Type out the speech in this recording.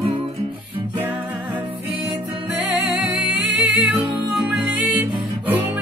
Я від неї.